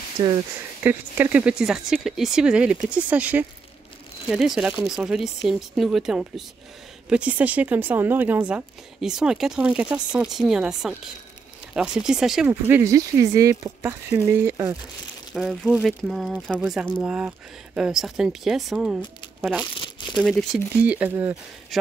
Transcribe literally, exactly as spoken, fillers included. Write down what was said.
Euh, quelques, quelques petits articles. Ici, vous avez les petits sachets. Regardez ceux-là comme ils sont jolis, c'est une petite nouveauté en plus. Petits sachets comme ça en organza. Ils sont à quatre-vingt-quatorze centimes, il y en a cinq. Alors ces petits sachets, vous pouvez les utiliser pour parfumer euh, euh, vos vêtements, enfin vos armoires, euh, certaines pièces. Hein, voilà. Vous pouvez mettre des petites billes, euh, genre.